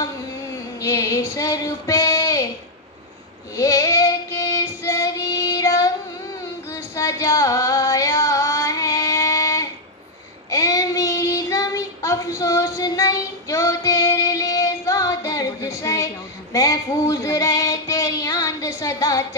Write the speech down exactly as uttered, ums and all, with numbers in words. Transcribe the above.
ये सर पे ये केसरी रंग सजाया है। ए मेरी ज़मीं अफसोस नहीं जो तेरे लिए सौ दर्द सहे, महफूज रहे तेरी आंध सदा।